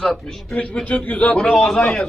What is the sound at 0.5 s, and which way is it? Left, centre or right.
Speech, left.